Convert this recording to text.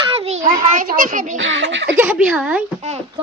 هاي بدي حبي هاي. بدي حبي هاي.